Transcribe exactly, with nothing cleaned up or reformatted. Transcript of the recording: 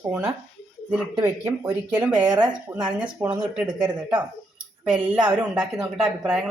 Spoon ഇതിലിട്ട് വെക്കും. ഒരിക്കലും വേറെ നനഞ്ഞ സ്പൂണൊന്നും ഇട്ടെടുക്കരുത് കേട്ടോ. അപ്പോൾ എല്ലാവരും ഉണ്ടാക്കി നോക്കിയിട്ട് അഭിപ്രായങ്ങൾ.